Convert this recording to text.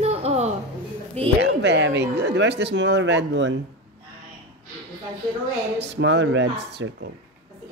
No, oh. Big. Yeah, very good. Where's the small red one? Small red circle.